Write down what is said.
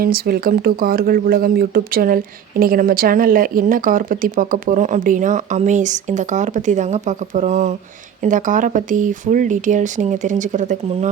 Friends, welcome to கார்கள் உலகம் YouTube channel. இன்றைக்கி நம்ம சேனலில் என்ன கார் பற்றி பார்க்க போகிறோம் அப்படின்னா அமேஸ். இந்த கார் பற்றி தாங்க பார்க்க போகிறோம். இந்த காரை பற்றி ஃபுல் டீட்டெயில்ஸ் நீங்கள் தெரிஞ்சுக்கிறதுக்கு முன்னாடி.